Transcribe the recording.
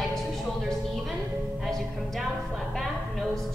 Two shoulders even as you come down, flat back, nose.